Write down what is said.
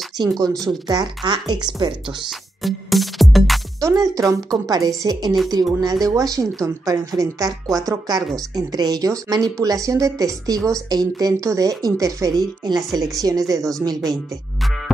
Sin consultar a expertos. Donald Trump comparece en el Tribunal de Washington para enfrentar 4 cargos, entre ellos manipulación de testigos e intento de interferir en las elecciones de 2020.